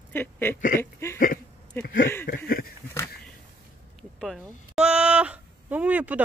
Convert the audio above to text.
이뻐요. 와, 너무 예쁘다.